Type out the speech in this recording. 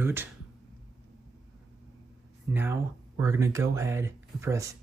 Now we're going to go ahead and press